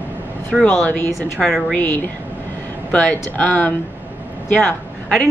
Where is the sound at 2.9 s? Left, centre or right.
Centre.